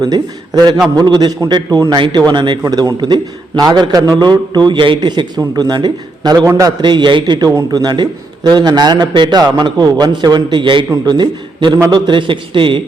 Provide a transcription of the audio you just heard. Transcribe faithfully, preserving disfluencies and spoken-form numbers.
ఉంటుంది. అదేవిధంగా ములుగు తీసుకుంటే two ninety one అనేటువంటిది ఉంటుంది. Nagar Kurnool two eighty six ఉంటుందండి. నల్గొండ three eighty two ఉంటుందండి. అదేవిధంగా నారాయణపేట మనకు one seventy eight ఉంటుంది. Nirmal three sixty.